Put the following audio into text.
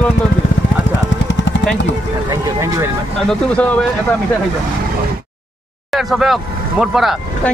আচ্ছা। Thank you. Thank you, thank you very much. নতুন বছৰৰ বাবে এটা মিঠাই খাই যাওক। চবেক মোৰ পৰা।